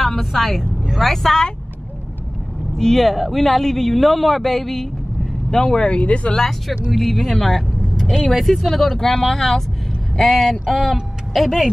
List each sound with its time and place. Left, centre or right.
0.0 s a man's voice: centre
2.7 s speech: centre
3.0 s a man's voice: centre
5.9 s speech: left
6.9 s a man's voice: centre
11.3 s speech: centre